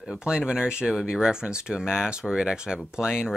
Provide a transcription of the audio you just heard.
A plane of inertia would be referenced to a mass where we'd actually have a plane.